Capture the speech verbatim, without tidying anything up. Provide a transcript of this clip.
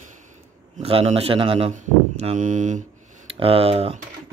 Nakaano na siya ng ano, ng uh,